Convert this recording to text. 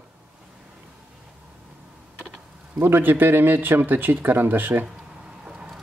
Буду теперь иметь чем точить карандаши.